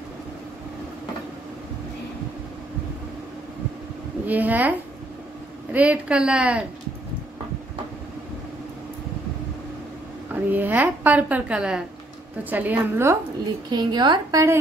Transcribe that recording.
ये है red colour और ये है पर्पल कलर। तो चलिए हम लोग लिखेंगे और पढ़ेंगे।